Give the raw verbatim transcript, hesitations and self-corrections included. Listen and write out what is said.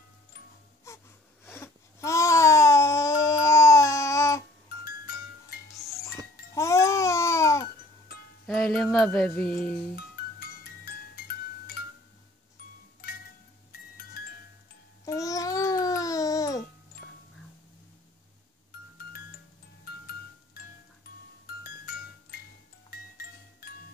Hello, my baby.